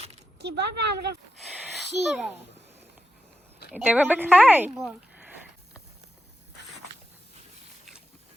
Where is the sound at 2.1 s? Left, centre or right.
Centre.